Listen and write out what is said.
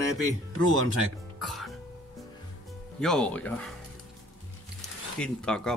Ruoan sekkaan. Joo, ja hintaa.